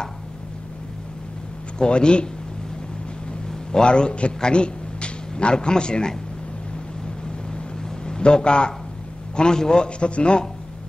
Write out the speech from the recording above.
不幸に終わる結果になるかもしれない。どうかこの日を一つの